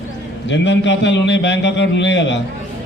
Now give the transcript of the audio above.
జన్ధన్ ఖాతాలు ఉన్నాయి, బ్యాంక్ అకౌంట్లు ఉన్నాయి కదా.